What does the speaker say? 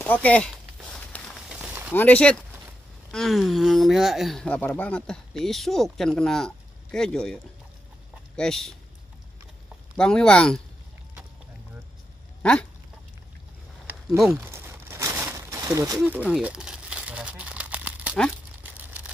Oke. Mang Desit. Mila lapar banget dah. Diisuk can kena kejo ya. Guys. Bang Miwang. Lanjut. Hah? Bung. Coba tengok orang yuk. Hah?